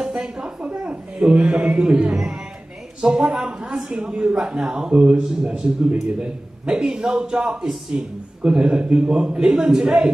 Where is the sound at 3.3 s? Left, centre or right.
Right.